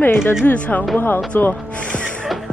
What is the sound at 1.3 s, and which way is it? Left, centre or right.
Music, left.